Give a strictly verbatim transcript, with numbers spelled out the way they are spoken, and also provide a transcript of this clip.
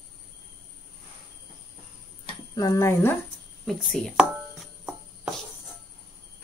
നന്നായി ഒന്ന് മിക്സ് ചെയ്യാം.